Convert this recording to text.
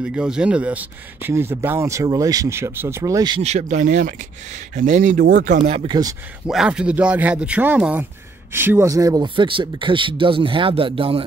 That goes into this. She needs to balance her relationship. So it's relationship dynamic, and they need to work on that because after the dog had the trauma, she wasn't able to fix it because she doesn't have that dominant.